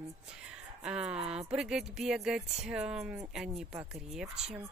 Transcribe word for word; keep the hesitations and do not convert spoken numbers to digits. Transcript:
А, прыгать, бегать, они покрепче.